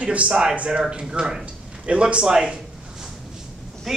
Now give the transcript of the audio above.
Sides that are congruent. It looks like